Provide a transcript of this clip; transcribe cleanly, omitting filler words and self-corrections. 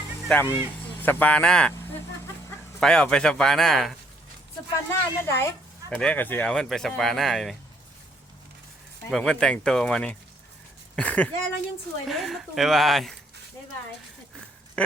ตามสปาหน้า ไปออกไปสปาหน้า สปาหน้าน่ะได แต่เด็กก็สิเอาเพิ่นไปสปาหน้าอยู่นี่เบิ่งเพิ่นแต่งตัวมานี่ ยายเรายังสวยเลยมาตู บ๊ายบาย บ๊ายบาย